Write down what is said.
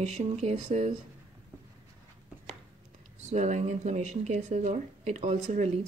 Cases, swelling, inflammation cases, or it also relieves.